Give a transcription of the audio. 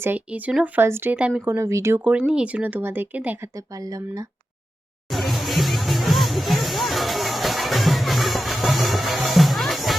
যায়। এই জন্য ফার্স্ট ডেতে আমি কোনো ভিডিও করিনি, এই জন্য তোমাদেরকে দেখাতে পারলাম না।